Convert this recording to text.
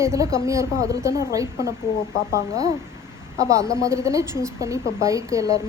எதில் கம்மியாக இருக்கோ அதில் தானே ரைட் பண்ண பார்ப்பாங்க. அப்போ அந்த மாதிரி தானே சூஸ் பண்ணி இப்போ பைக் எல்லாருமே.